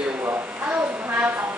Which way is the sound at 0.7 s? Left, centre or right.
Right.